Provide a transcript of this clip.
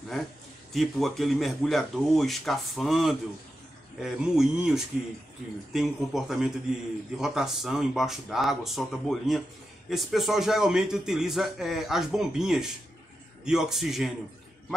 né? Tipo aquele mergulhador, escafandro, moinhos que tem um comportamento de rotação embaixo d'água, solta bolinha. Esse pessoal geralmente utiliza as bombinhas de oxigênio.